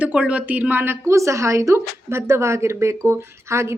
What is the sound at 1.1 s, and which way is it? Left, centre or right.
A woman's voice, right.